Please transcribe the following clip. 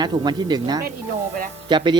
ถูกวันที่ 1นะ เล่นอินโนไปแล้ว จะไปเรียน